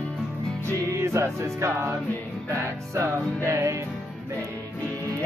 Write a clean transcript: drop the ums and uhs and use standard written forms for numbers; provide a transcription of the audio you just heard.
Jesus is coming back someday. Maybe.